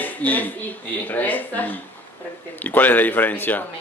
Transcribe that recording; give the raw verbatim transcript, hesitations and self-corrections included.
I. I. tres I. ¿Y cuál es la diferencia?